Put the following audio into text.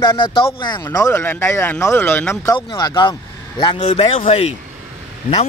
Đó nó tốt nha, nói là đây là nói là nấm tốt nha bà con, là người béo phì nóng.